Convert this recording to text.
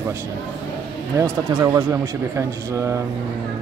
Właśnie. No ja ostatnio zauważyłem u siebie chęć, że